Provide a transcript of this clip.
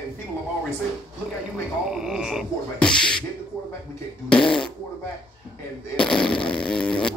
And people have already said, look how you make all the rules for the quarterback. We can't hit the quarterback. We can't do this to the quarterback. And